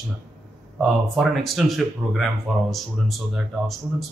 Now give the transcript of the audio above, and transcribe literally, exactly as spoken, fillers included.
Uh, for an externship program for our students, so that our students.